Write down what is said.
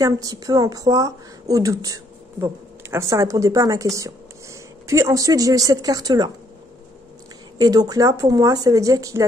Un petit peu en proie au doute. Bon, alors ça répondait pas à ma question. Puis ensuite, j'ai eu cette carte-là. Et donc là, pour moi, ça veut dire qu'il a